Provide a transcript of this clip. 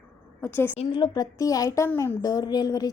వచ్చేసి ఇందులో ప్రతి ఐటమ్ మేము డోర్ డెలివరీ.